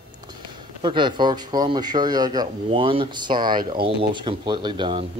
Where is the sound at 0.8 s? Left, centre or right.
Centre.